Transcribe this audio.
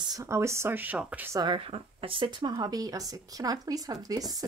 I was so shocked. So I said to my hubby, I said, can I please have this?